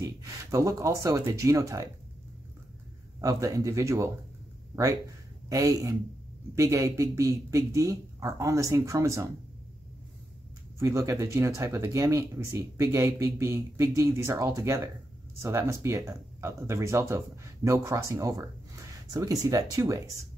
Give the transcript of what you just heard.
But look also at the genotype of the individual, right? A and big A, big B, big D are on the same chromosome. If we look at the genotype of the gamete, we see big A, big B, big D, these are all together. So that must be the result of no crossing over. So we can see that two ways.